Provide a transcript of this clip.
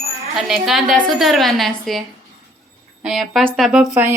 અને કાંદા સુધારવાના છે. અહીંયા પાસ્તા બફા.